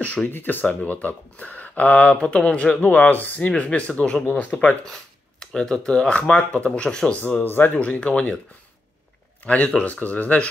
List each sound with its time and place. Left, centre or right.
0.3 s speech: left
2.1 s speech: centre
2.8 s speech: left
4.8 s speech: centre
7.2 s speech: left
7.7 s speech: left
9.4 s speech: left